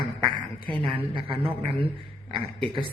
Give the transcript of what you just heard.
ต่างๆ แค่นั้นนะคะ นอกนั้นเอก